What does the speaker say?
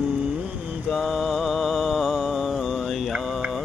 या।